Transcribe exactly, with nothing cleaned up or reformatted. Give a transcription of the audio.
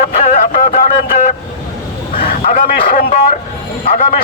হচ্ছে, আপনারা জানেন যে আগামী সোমবার আগামী।